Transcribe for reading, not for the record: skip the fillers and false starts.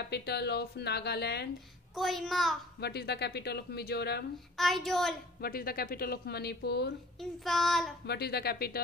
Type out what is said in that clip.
Capital of Nagaland? Kohima. What is the capital of Mizoram? Aizawl. What is the capital of Manipur? Imphal. What is the capital